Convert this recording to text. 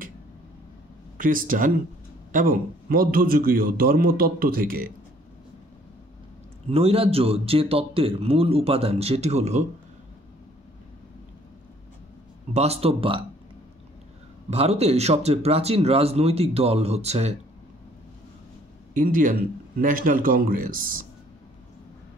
খ্রিস্টান এবং মধ্যযুগীয় ধর্মতত্ত্ব থেকে। নৈরাজ্য যে তত্ত্বের মূল উপাদান সেটি হল বাস্তববাদ। ভারতের সবচেয়ে প্রাচীন রাজনৈতিক দল হচ্ছে ইন্ডিয়ান ন্যাশনাল কংগ্রেস।